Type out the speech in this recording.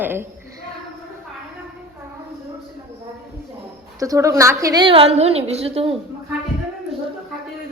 તો થોડુંક નાખી દે, વાંધો નહીં, બીજું તો હું. ખાટી.